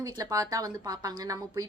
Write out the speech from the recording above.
வீட்டில் பார்த்தா வந்து பார்ப்பாங்க, நம்ம போய்.